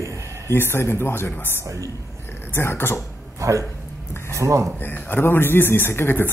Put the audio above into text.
インスタイベントも始まります。はい。全8カ所。はい。そんなの。アルバムリリースに先駆けて。